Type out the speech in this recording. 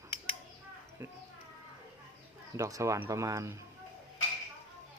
ดอกสว่านประมาณ